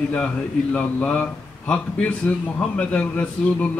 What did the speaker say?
İlahe illallah, Hak birsin Muhammeden Resulullah.